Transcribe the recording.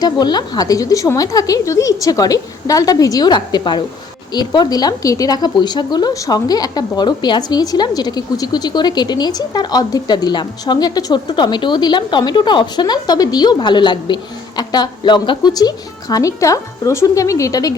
বললাম, হাতে যদি সময় থাকে, যদি ইচ্ছে করে ডালটা ভিজিয়েও রাখতে পারো। এরপর দিলাম কেটে রাখা পুঁইশাকগুলো, সঙ্গে একটা বড় পেঁয়াজ নিয়েছিলাম যেটাকে কুচি কুচি করে কেটে নিয়েছি, তার অর্ধেকটা দিলাম। সঙ্গে একটা ছোট্ট টমেটোও দিলাম। টমেটোটা অপশনাল, তবে দিয়েও ভালো লাগবে। একটা লঙ্কা কুচি, খানিকটা রসুনকে আমি গ্রেটারে।